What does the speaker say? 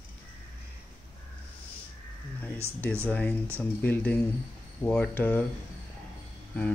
Nice design, some building, water.